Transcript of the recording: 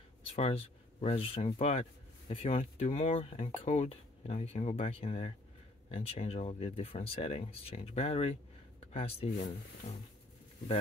As far as registering, but if you want to do more and code, you can go back in there and change all the different settings, change battery capacity and